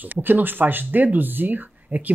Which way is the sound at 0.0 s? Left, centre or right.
Right.